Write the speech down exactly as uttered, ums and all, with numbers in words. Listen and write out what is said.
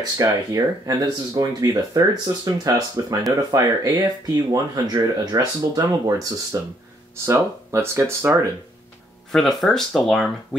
Guy here, and this is going to be the third system test with my Notifier A F P one hundred addressable demo board system. So, let's get started. For the first alarm, we